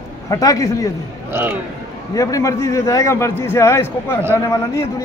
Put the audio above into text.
हटा किस लिए थे? ये अपनी मर्जी से जाएगा, मर्जी से आया, इसको कोई हटाने वाला नहीं है दुनिया।